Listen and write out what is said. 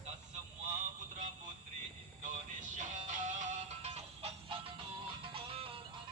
Semua putra putri Indonesia. Sopan santun.